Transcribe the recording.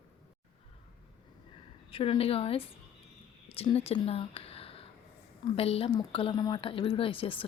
చూడండి గాయ్స్, చిన్న చిన్న బెల్లం ముక్కలు అన్నమాట. ఇవి కూడా వేసేస్తున్నాను.